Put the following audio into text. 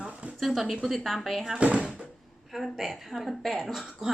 ซึ่งตอนนี้ผู้ติดตามไป5,000 5,800 5,800กว่า